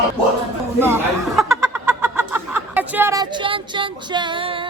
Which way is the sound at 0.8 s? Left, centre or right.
Centre.